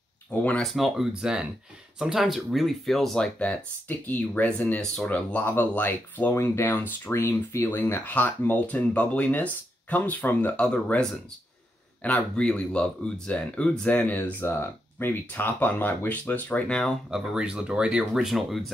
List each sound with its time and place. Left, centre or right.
0.3 s speech: centre
0.6 s speech: centre
4.1 s speech: left
17.1 s speech: centre